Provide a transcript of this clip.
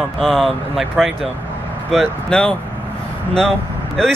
And like pranked him. But no, no. At least.